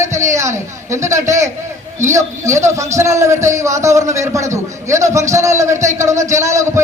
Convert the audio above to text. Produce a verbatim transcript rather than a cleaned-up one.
తెలియాలి. ఎందుకంటే ఈ ఏదో ఫంక్షన్ హాల్లో పెడితే ఈ వాతావరణం ఏర్పడదు. ఏదో ఫంక్షన్ హాల్లో పెడితే ఇక్కడ ఉన్న జనాలకు పోయి.